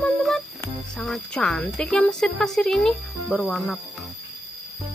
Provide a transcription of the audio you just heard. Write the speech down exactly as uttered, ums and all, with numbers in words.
Teman-teman, sangat cantik ya Mesir pasir ini, berwarna.